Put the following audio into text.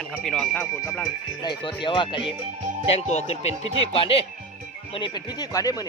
ครับพี่น้อง ทางพุ้นกำลังไลฟ์สด เดี๋ยวว่าก็สิแต่งตัวขึ้นเป็นพิธีกรเด้ มื้อนี้เป็นพิธีกรเด้ มื้อนี